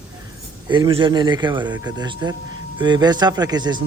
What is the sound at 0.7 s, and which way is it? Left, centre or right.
Speech, centre.